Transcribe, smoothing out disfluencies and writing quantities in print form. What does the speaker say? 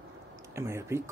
Ma era piccolo.